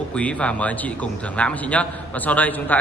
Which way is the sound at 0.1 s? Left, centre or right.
Centre.